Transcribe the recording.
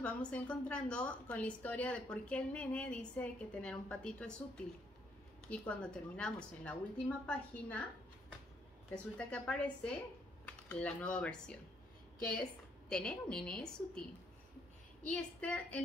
Vamos encontrando con la historia de por qué el nene dice que tener un patito es útil. Y cuando terminamos en la última página, resulta que aparece la nueva versión, que es tener un nene es útil. Y el